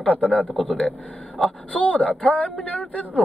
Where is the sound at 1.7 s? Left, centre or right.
Left.